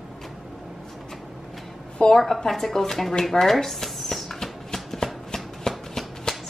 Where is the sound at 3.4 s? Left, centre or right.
Centre.